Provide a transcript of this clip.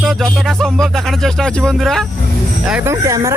তো যতটা সম্ভব দেখানোর চেষ্টা করছি বন্ধুরা, একদম ক্যামেরা।